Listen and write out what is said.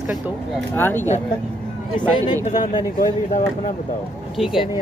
कर दो। आ रही है। इसे नहीं पसंद नहीं कोई भी, अपना बताओ। ठीक है।